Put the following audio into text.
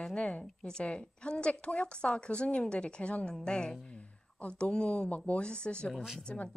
이제 현직 통역사 교수님들이 계셨는데 너무 막 멋있으시고 하시지만.